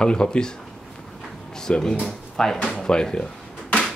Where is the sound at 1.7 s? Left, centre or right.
Centre.